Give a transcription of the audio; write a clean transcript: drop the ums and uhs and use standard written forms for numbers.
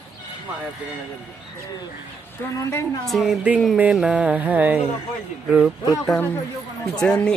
ᱪᱮᱫᱤᱧ ᱢᱮᱱᱟ ᱦᱟᱭ ᱨᱩᱯ ᱛᱟᱢ ᱡᱟᱹᱱᱤᱡ᱾